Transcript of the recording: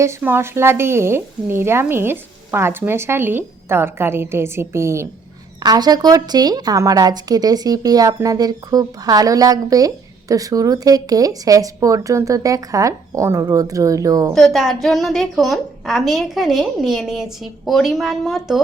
মশলা দিয়ে নিরামিষ পাঁচমেশালি তরকারি রেসিপি। আশা করছি আমার আজকের রেসিপি আপনাদের খুব ভালো লাগবে। তো শুরু থেকে শেষ পর্যন্ত দেখার অনুরোধ রইল। তো তার জন্য দেখুন, আমি এখানে নিয়ে নিয়েছি পরিমাণ মতো।